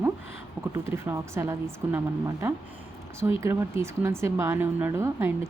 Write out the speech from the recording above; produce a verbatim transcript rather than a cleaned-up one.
ఒక two three frocks అలా తీసుకున్నాం అనమాట. సో ఇక్కడ వాడు తీసుకున్నంతసేపు బాగానే ఉన్నాడు. అండ్.